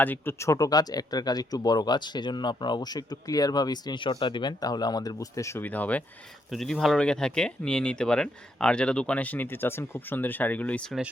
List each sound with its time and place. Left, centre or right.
0.0 s speech: left
0.3 s speech: left
5.5 s speech: left
6.5 s speech: centre; by 10.8 s left